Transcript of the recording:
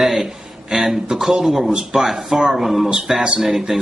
And the Cold War was by far one of the most fascinating things.